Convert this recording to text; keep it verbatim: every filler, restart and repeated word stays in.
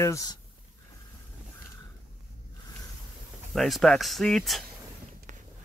Is nice back seat.